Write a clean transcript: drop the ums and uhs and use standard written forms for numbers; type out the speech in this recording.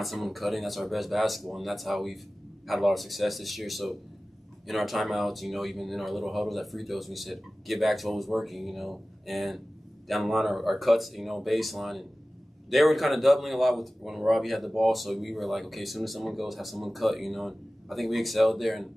Someone cutting, that's our best basketball, and that's how we've had a lot of success this year. So in our timeouts, you know, even in our little huddles at free throws, we said, get back to what was working, you know, and down the line, our cuts, you know, baseline, and they were kind of doubling a lot with when Waraabe had the ball, so we were like, okay, as soon as someone goes, have someone cut, you know, and I think we excelled there, and